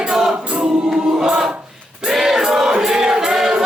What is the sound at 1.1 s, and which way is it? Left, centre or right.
Choir, centre.